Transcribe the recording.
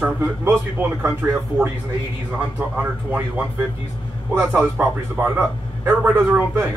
Because most people in the country have 40s and 80s and 120s, 150s. Well, that's how this property is divided up. Everybody does their own thing.